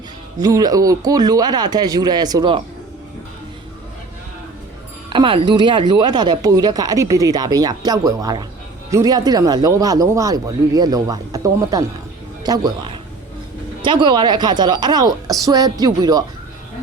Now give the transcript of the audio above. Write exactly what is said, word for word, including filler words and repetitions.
လူဟိုကိုလိုအပ်တာထက်ယူတယ်ဆိုတော့အမှလူတွေကလိုအပ်တာတဲ့ပိုယူတဲ့အခါအဲ့ဒီပဒေသာပင်ကပျောက်ကွယ်သွားတာ။လူတွေကသိတယ်မလားလောဘလောဘတွေပေါ့။လူတွေကလောဘတွေအတော်မတတ်နိုင်ပျောက်ကွယ်သွားတာ။ပျောက်ကွယ်သွားတဲ့အခါကျတော့အဲ့ဒါကိုအစွဲပြုတ်ပြီးတော့။